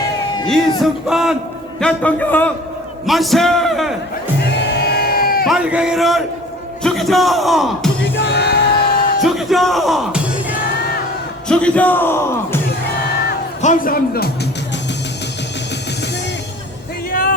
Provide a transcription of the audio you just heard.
이승만 대통령 만세! 빨갱이를 죽이자! 죽이자! 죽이자! 감사합니다.